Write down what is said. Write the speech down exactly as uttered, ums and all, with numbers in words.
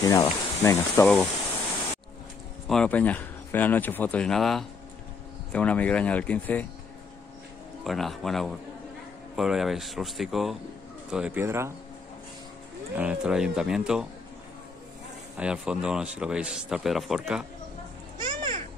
Y nada, venga, hasta luego. Bueno, Peña, al final no he hecho fotos ni nada. Tengo una migraña del quince. Pues nada, bueno, pueblo ya veis, rústico, todo de piedra. Ahí está el ayuntamiento. Ahí al fondo, no sé si lo veis, está el Pedraforca.